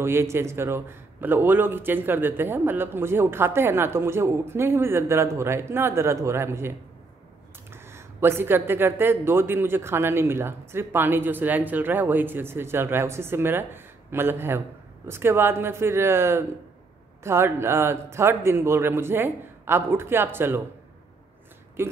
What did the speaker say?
ये चेंज करो, मतलब वो लोग ही चेंज कर देते हैं। मतलब मुझे उठाते हैं ना तो मुझे उठने में भी दर्द हो रहा है, इतना दर्द हो रहा है मुझे। वैसे करते करते 2 दिन मुझे खाना नहीं मिला, सिर्फ पानी जो सलाइन चल रहा है वही चल रहा है, उसी से मेरा मतलब है। उसके बाद में फिर थर्ड दिन बोल रहे मुझे आप उठ के आप चलो। क्योंकि।